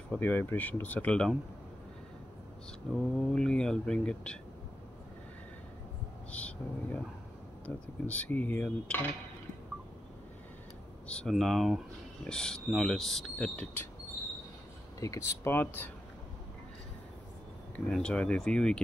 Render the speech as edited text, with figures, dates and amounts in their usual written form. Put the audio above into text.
For the vibration to settle down. Slowly I'll bring it. So yeah, that you can see here on the top. So now, yes, now let's let it take its path. You can enjoy the view. You can